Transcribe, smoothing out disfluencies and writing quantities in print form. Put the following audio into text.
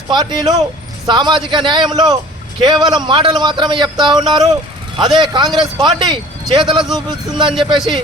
పార్టీలు సామాజిక న్యాయంలో కేవలం మాటలు మాత్రమే చెప్తా ఉన్నారు. అదే కాంగ్రెస్ పార్టీ చేతలు చూపిస్తుందని చెప్పేసి.